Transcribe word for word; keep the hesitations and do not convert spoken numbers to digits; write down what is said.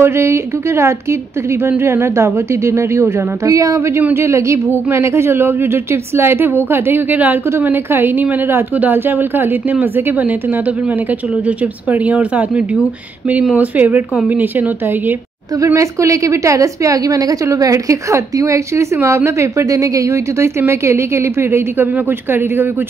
और क्योंकि रात की तकरीबन जो है ना दावत ही डिनर ही हो जाना था। यहाँ पे जो मुझे लगी भूख, मैंने कहा चलो अब जो चिप्स लाए थे वो खाते हैं, क्योंकि रात को तो मैंने खाई नहीं, मैंने रात को दाल चावल खा ली, इतने मज़े के बने थे ना। तो फिर मैंने कहा चलो जो चिप्स पड़ी हैं और साथ में ड्यू, मेरी most favourite combination होता है ये। तो फिर मैं इसको लेके भी टेरेस पे आ गई, मैंने कहा चलो बैठ के खाती हूँ। एक्चुअली सिमाब ना पेपर देने गई हुई थी, तो इसलिए मैं अकेली अकेली फिर रही थी, कभी मैं कुछ कर रही थी कभी कुछ।